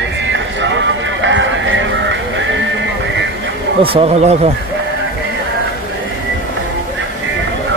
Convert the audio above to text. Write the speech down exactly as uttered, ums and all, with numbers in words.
Das Fahrerlager.